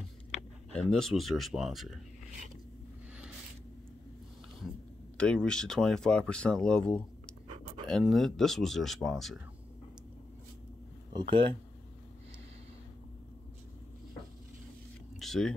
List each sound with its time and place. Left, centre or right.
0.7 s speech: centre
5.1 s speech: centre
11.1 s speech: right
15.1 s a sound: centre